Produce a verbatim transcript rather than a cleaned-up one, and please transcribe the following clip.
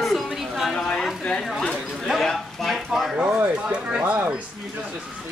So many times off and then you're off? Yeah, five cards. Boy, it's getting loud.